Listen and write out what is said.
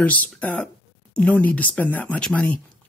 There's no need to spend that much money.